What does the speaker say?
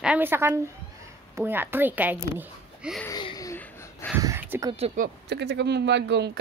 Nah, misalkan punya trik kayak gini. Cukup cukup cukup cukup membagongkan.